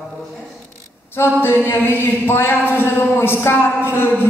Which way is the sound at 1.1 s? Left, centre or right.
Left.